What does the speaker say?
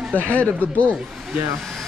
The head of the bull. Yeah.